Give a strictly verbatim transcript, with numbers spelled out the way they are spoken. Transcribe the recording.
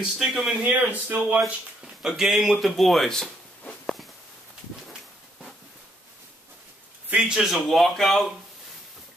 Stick them in here and still watch a game with the boys. Features a walkout.